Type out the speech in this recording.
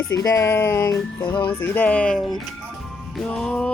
สีแดงเสือโคร่งสีแดง โอ้